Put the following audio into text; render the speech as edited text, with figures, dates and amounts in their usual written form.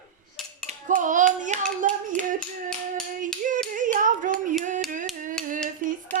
Konyalım yürü, yürü yavrum yürü. Fistan.